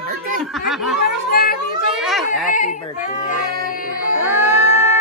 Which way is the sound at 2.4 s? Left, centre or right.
Left.